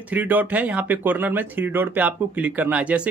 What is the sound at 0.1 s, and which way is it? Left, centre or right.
Speech, centre.